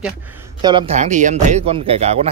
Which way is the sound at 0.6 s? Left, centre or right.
Centre.